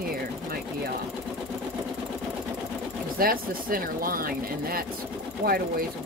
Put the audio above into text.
Here might be off. Because that's the center line, and that's quite a ways.